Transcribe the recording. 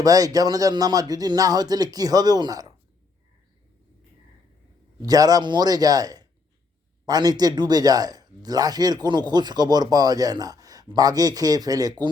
ভাই, জানাজার নামাজ যদি না হয় তাহলে কি হবে ওনার? যারা মরে যায়, পানিতে ডুবে যায়, লাশের কোনো খোঁজ খবর পাওয়া যায় না, বাঘে খেয়ে ফেলে।